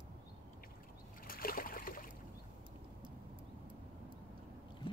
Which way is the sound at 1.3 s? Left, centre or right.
Left.